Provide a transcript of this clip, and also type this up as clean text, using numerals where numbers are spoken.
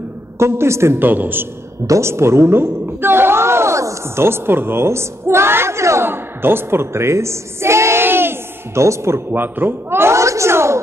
Contesten todos. 2 por 1. 2. 2 por 2. 4. 2 por 3. 6. 2 por 4. 8.